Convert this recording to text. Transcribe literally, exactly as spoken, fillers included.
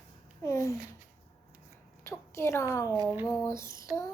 음, 토끼랑 어몽어스.